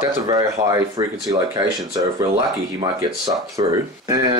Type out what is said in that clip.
That's a very high frequency location, so if we're lucky, he might get sucked through. And